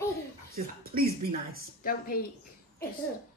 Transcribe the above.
She's like, please be nice. Don't peek. Just.